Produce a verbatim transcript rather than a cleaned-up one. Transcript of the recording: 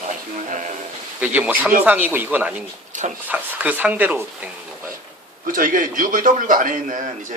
진행을 해갖고. 그러니까 이게 뭐 삼상이고 이건 아닌 사- 그 상대로 된 건가요? 그렇죠. 이게 유브이더블유가 안에 있는 이제.